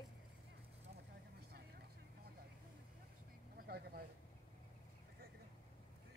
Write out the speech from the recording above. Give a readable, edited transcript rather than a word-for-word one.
Ga maar kijken, maar staan. Ga maar kijken. Ga maar kijken, meiden. Ga kijken dan.